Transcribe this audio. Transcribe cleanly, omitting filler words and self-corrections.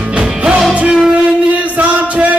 Hold you in his armchair.